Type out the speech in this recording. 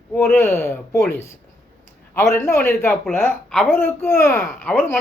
ஒரு போலீஸ். அவர் என்ன பண்ணியிருக்காப்புல, அவரும்.